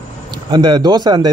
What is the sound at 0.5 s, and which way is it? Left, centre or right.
Speech, right.